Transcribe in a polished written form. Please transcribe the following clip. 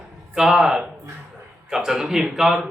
ก็ กับสำนักพิมพ์ก็